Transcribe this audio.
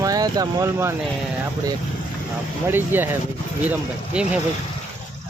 આવ્યા હતા મોલમાં ને આપણે એક મળી ગયા હે ભાઈ વિરમભાઈ. કેમ હે ભાઈ?